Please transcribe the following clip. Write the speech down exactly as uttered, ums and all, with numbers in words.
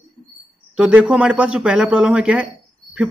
तो देखो हमारे पास जो पहला प्रॉब्लम है क्या है,